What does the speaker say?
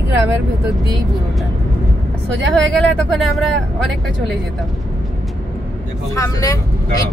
গ্রামের ভেতর দিয়েই পুরোটা সোজা হয়ে গেলে এতক্ষণে আমরা অনেকটা চলে যেতাম। সামনে।